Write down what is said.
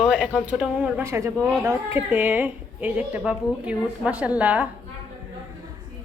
এখন ছোট মামার বাসায় যাবো দাওয়াত খেতে। এই যে একটা বাবু কিউট, মাশাল্লাহ।